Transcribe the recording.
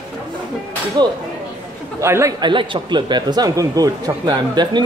I like chocolate better, so I'm going to go with chocolate. I'm definitely